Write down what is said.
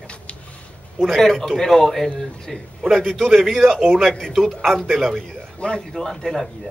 Una actitud. Pero sí. ¿Una actitud de vida o una actitud ante la vida? Una actitud ante la vida.